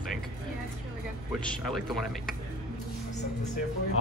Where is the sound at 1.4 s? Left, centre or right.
Centre.